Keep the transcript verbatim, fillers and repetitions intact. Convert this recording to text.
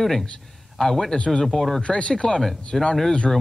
Shootings. Eyewitness News reporter Tracy Clemens in our newsroom.